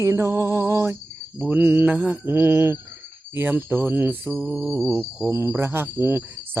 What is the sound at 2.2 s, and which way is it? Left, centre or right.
Speech, right.